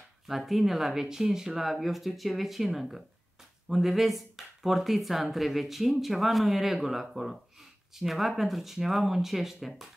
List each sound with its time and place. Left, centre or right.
0.3 s speech: centre